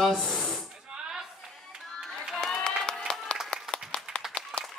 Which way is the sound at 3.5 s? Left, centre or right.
Centre.